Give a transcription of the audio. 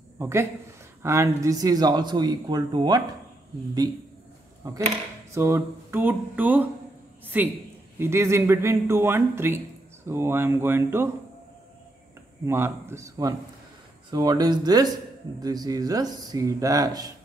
Okay, and this is also equal to what? D. Okay, so 2 to C, it is in between 2 and 3. So I am going to mark this one. So what is this? This is a C dash.